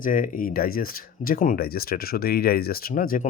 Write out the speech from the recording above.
যে এই ডাইজেস্ট, যে কোনো ডাইজেস্ট, এটা শুধু এই ডাইজেস্ট না, যে কোনো।